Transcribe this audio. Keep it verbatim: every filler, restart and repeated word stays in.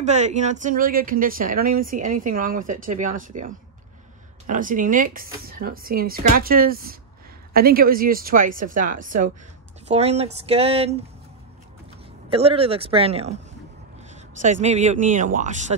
But, you know, it's in really good condition. I don't even see anything wrong with it, to be honest with you. I don't see any nicks. I don't see any scratches. I think it was used twice, if that. So the flooring looks good. It literally looks brand new. Besides, maybe you need a wash.